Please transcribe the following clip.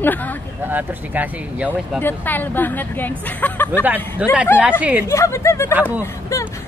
Oh, gitu. Terus dikasih, ya wes bagus. Detail banget, gengs. Lu tak jelasin. Ya betul betul. Aku. Betul.